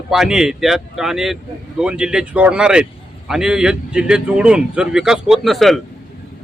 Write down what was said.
पाणी आहे त्यात आणि दोन जिल्हे जोडणार आहेत आणि हे जिल्हे जोडून जर विकास होत नसेल.